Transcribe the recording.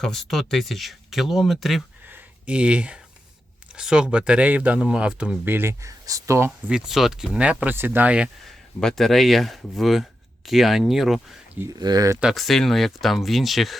100 тисяч кілометрів, і сох батареї в даному автомобілі 100%. Не просідає батарея в Kia Niro так сильно, як там в інших.